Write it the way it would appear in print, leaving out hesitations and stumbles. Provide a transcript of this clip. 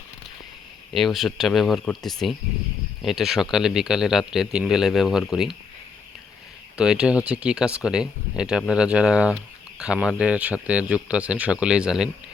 এই ওষুধটা ব্যবহার করতেছি। এটা সকালে, বিকালে, রাত্রে তিন বেলায় ব্যবহার করি। তো এটা হচ্ছে কি কাজ করে, এটা আপনারা যারা খামারের সাথে যুক্ত আছেন সকলেই জানেন।